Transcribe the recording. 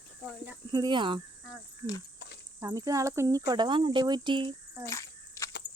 എന്തിയാ? മാമിക്ക് നാളെ കുഞ്ഞി കൊട വാങ്ങണ്ടേ പോയിട്ട്?